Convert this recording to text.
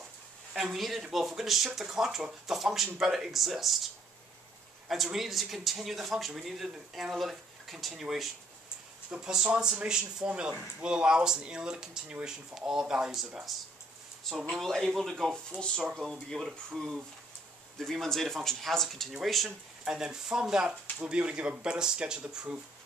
And we needed, well, if we're going to shift the contour, the function better exist. And so we needed to continue the function. We needed an analytic continuation. The Poisson summation formula will allow us an analytic continuation for all values of s. So we will be able to go full circle and we'll be able to prove the Riemann zeta function has a continuation, and then from that we'll be able to give a better sketch of the proof.